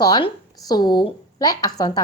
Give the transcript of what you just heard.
ษรสูงและอักษรต่ำ